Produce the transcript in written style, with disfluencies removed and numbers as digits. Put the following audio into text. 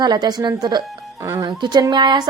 झाला. त्याच्यानंतर किचन में आया.